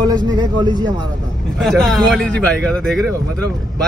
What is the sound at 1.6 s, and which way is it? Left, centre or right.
A man's voice, centre.